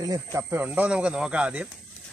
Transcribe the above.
കപ്പ ഉണ്ടോ നമുക്ക് നോക്കാം ആദ്യം.